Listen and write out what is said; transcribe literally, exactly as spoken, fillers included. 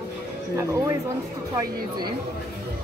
I've always wanted to try yuzu.